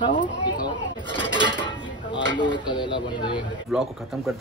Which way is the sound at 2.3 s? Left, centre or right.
Centre.